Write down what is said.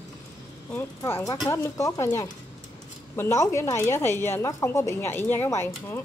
Các bạn vắt hết nước cốt ra nha. Mình nấu kiểu này thì nó không có bị ngậy nha các bạn.